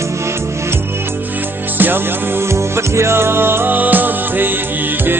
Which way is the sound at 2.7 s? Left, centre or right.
Right.